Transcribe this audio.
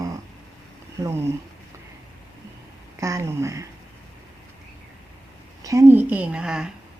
ลง ก้านลงมา แค่นี้เองนะคะ